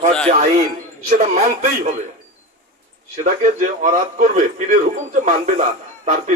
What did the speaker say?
যে আইন সেটা মানতেই হবে। সেটাকে যে অরাধ করবে, পীরের হুকুম যে মানবে না, তার।